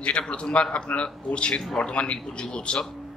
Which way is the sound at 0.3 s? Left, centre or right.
Left.